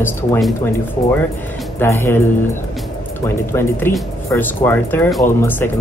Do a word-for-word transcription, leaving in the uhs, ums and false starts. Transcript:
twenty twenty-four dahil twenty twenty-three, first quarter, almost second.